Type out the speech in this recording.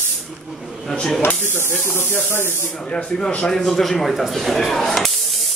Znači, lampica svetli dok ja šaljem signal. Ja signal šaljem dok držim ovaj taster.